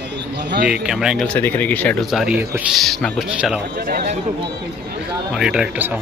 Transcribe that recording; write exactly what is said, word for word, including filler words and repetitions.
ये camera angle से दिख रही है कि शेडोज आ रही है, कुछ ना कुछ चला। और ये डायरेक्टर साहब।